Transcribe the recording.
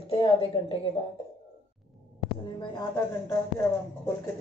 मिलते हैं आधे घंटे के बाद। चलिए भाई, आधा घंटा हो गया, अब हम खोल के।